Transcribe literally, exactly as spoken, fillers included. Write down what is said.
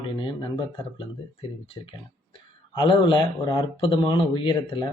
அப்படின்னு நண்பர் தரப்புலேருந்து தெரிவிச்சிருக்காங்க. அளவில் ஒரு அற்புதமான உயரத்தில்.